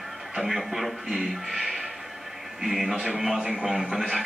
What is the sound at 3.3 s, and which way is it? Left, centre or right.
Speech, right.